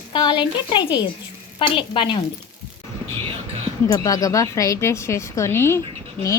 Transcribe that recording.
కావాలంటే ట్రై చేయొచ్చు, పర్లే బాగానే ఉంది. గబా గబా ఫ్రైడ్ రైస్ చేసుకొని నేను.